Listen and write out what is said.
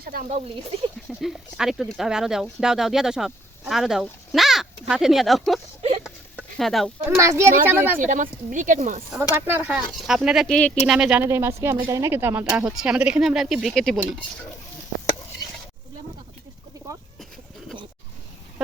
সাথে আমরাও ভুলে গেছি। আর একটু দিতে হবে, আরো দাও, দাও দাও, দিয়ে দাও সব, আরো দাও, না হাতে নিয়ে দাও, হ্যাঁ দাও। মাছ দিয়ে দিচ্ছে আমার। এটা মাছ ব্রিকেট মাছ। আমার পার্টনার, হ্যাঁ। আপনারা কি কি নামে জানেন এই মাছকে? আমরা জানি না, কিন্তু আমরা হচ্ছে আমাদের এখানে আমরা আর কি ব্রিকেটই বলি।